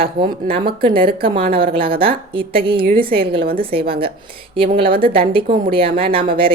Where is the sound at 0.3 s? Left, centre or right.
Right.